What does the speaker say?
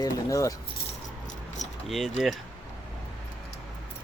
Ne var? 7.